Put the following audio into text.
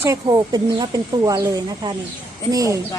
ใช่โคเป็นเนื้อเป็นตัวเลยนะคะ นี่ นี่